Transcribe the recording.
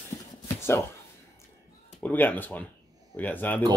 So, what do we got in this one? We got Zombieland.